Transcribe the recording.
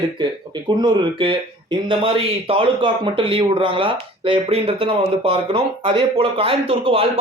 இருக்கு, ஓகே, குன்னூர் இருக்கு. இந்த மாதிரி தாலுகாக்கு மட்டும் லீவ் விடுறாங்களா இல்லை எப்படின்றத நம்ம வந்து பார்க்கணும். அதே போல கோயம்புத்தூருக்கு.